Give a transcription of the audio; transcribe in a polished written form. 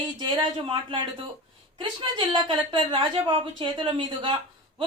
జయరాజు మాట్లాడుతూ కృష్ణా జిల్లా కలెక్టర్ రాజబాబు చేతుల మీదుగా.